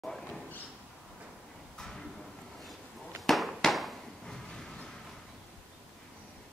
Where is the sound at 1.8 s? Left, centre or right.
Centre.